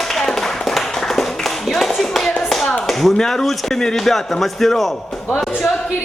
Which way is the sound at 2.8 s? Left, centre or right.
Centre.